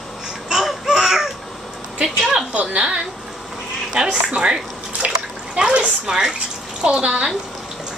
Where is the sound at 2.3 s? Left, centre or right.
Right.